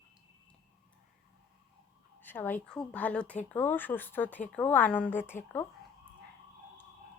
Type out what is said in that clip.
সবাই খুব ভালো থেকো, সুস্থ থেকো, আনন্দে থেকো।